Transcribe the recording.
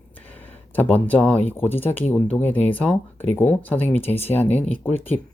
자, 먼저 이 고지자기 운동에 대해서 그리고 선생님이 제시하는 이 꿀팁.